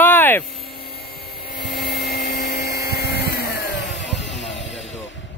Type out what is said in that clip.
Five. Oh, come on, I gotta go.